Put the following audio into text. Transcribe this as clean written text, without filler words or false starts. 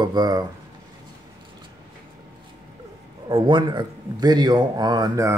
Of or one video on